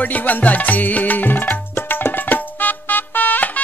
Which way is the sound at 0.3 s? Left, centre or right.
Left.